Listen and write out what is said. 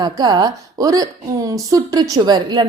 ஒரு சுற்றுச்சுவர் இல்லை.